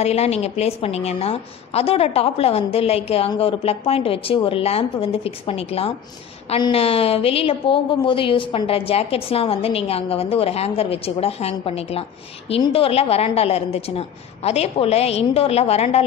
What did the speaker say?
மாதிரிலாம் நீங்கள் ப்ளேஸ் பண்ணிங்கன்னா அதோட டாப்பில் வந்து லைக் அங்கே ஒரு ப்ளக் பாயிண்ட் வச்சு ஒரு லேம்ப் வந்து ஃபிக்ஸ் பண்ணிக்கலாம். அண்ட் வெளியில் போகும்போது யூஸ் பண்ணுற ஜாக்கெட்ஸ்லாம் வந்து நீங்கள் அங்கே வந்து ஒரு ஹேங்கர் வச்சு கூட ஹேங் பண்ணிக்கலாம், இன்டோரில் வராண்டாவில் இருந்துச்சுன்னா. அதே போல் இன்டோரில் வராண்டாவில்.